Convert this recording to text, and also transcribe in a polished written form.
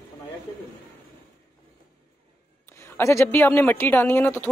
अच्छा, जब भी आपने मिट्टी डालनी है ना तो।